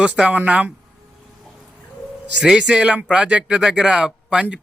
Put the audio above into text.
చూస్తా ఉన్నాం. శ్రీశైలం ప్రాజెక్టు దగ్గర.